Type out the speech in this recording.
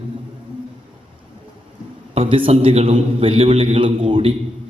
പ്രതിസന്ധികളും വെല്ലുവിളികളും കൂടി.